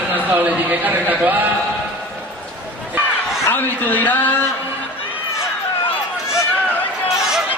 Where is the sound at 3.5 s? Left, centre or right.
Left.